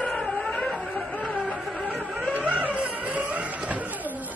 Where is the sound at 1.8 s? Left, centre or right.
Right.